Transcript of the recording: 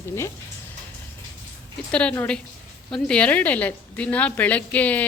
ಈ ಥರ ನೋಡಿ, ಒಂದು ಎರಡು ಎಲೆ ದಿನ ಬೆಳಗ್ಗೆ.